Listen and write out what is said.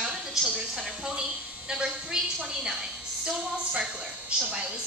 In the Children's Hunter Pony, number 329, Stonewall Sparkler, shown by Elizabeth.